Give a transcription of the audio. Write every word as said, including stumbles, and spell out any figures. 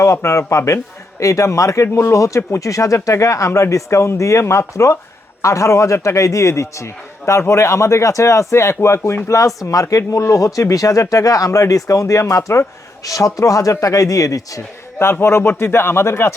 আপনারা পাবেন। এটা মার্কেট মূল্য হচ্ছে পঁচিশ হাজার টাকা, আমরা ডিসকাউন্ট দিয়ে মাত্র আঠারো হাজার টাকায় দিয়ে দিচ্ছি। তারপরে আমাদের কাছে আছে Aqua queen plus, market মূল্য হচ্ছে বিশ হাজার টাকা, আমরা ডিসকাউন্ট দিয়ে মাত্র সতেরো হাজার টাকায় দিয়ে দিচ্ছি। তার পরবর্তীতে আমাদের কাছে।